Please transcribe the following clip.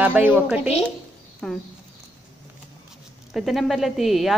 51. పెద్ద నెంబర్లే తీ.